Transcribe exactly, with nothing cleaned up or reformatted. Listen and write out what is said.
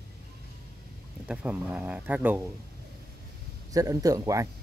Những tác phẩm thác đổ rất ấn tượng của anh.